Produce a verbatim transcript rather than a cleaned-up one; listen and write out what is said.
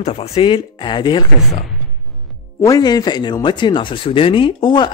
تفاصيل هذه القصة. وللعلم فإن الممثل ناصر السوداني هو.